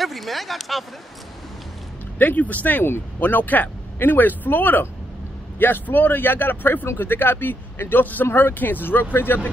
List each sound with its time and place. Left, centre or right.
0.0 s speech: centre
2.1 s a man's voice: left